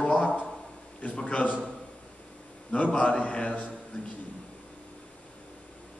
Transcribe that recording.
Locked is because nobody has the key.